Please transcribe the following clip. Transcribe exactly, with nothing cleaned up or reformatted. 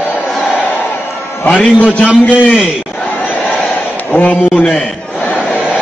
Baringo chamgei. Oamune.